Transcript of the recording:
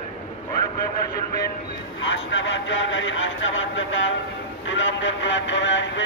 অনুগ্রহ করে শুনবেন, হাসনাবাদ যাওয়ার গাড়ি হাসনাবাদ লোকাল 2 নম্বর প্ল্যাটফর্মে আসবে।